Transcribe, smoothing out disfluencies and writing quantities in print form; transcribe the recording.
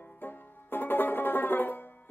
(no speech)